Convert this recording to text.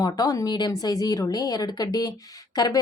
Tomato, ಒಂದು medium size ಈರುಳ್ಳಿ, 2 ಕಡ್ಡಿ ಕರಿಬೇವು.